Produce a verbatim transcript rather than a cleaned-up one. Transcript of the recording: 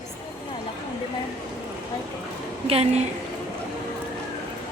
Kilala ko, hindi man. Gani.